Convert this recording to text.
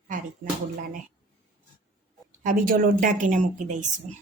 આ રીતના ગુલ્લાને. આ બીજો લોટ ઢાંકીને મૂકી દઈશું.